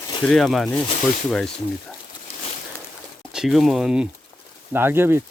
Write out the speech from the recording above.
그래야만이 볼 수가 있습니다. 지금은 낙엽이